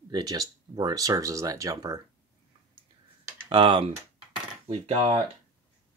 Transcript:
It just where it serves as that jumper. We've got